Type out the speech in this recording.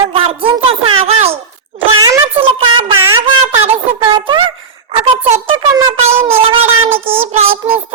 గర్జించసాగాయి. రామచిలుక బాగా తడిసిపోతూ ఒక చెట్టు కొమ్మపై నిలవడానికి ప్రయత్నిస్తూ.